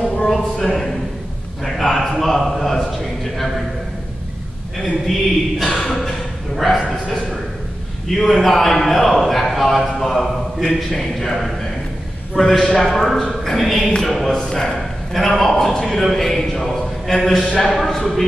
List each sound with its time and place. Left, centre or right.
0.2 s speech: centre
1.6 s a man's voice: centre
4.7 s a man's voice: centre